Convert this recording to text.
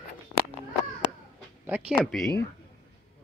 That can't be.